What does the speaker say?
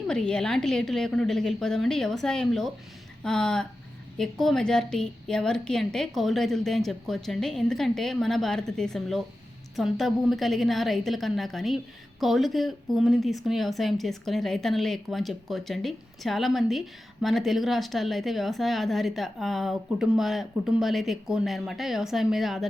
మరి ఎలాంటి లేటు లేకుండా వీడియోలోకి వెళ్ళిపోదామండి. వ్యవసాయంలో ఎక్కువ మెజారిటీ ఎవరికి అంటే కౌలు రైతులదే అని చెప్పుకోవచ్చండి. ఎందుకంటే మన భారతదేశంలో సొంత భూమి కలిగిన రైతుల కన్నా కానీ కౌలుకి భూమిని తీసుకుని వ్యవసాయం చేసుకునే రైతన్నలే ఎక్కువ అని చెప్పుకోవచ్చండి. చాలామంది మన తెలుగు రాష్ట్రాల్లో అయితే వ్యవసాయ ఆధారిత కుటుంబాలు అయితే ఎక్కువ ఉన్నాయన్నమాట. వ్యవసాయం మీద.